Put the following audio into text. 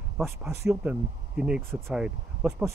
Was passiert denn die nächste Zeit? Was passiert?